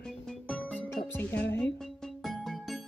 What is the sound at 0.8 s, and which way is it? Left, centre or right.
Music, left.